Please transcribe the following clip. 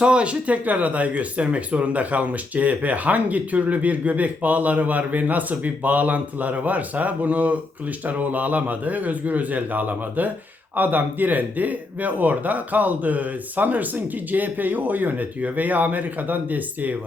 Savaş'ı tekrar aday göstermek zorunda kalmış CHP. Hangi türlü bir göbek bağları var ve nasıl bir bağlantıları varsa bunu Kılıçdaroğlu alamadı, Özgür Özel de alamadı. Adam direndi ve orada kaldı. Sanırsın ki CHP'yi o yönetiyor veya Amerika'dan desteği var.